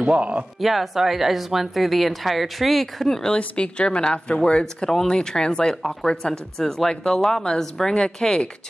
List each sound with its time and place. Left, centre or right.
0.0 s speech: right
0.6 s speech: centre
3.3 s a woman's voice: left